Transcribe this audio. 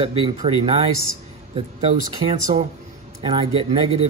Up being pretty nice that those cancel, and I get negative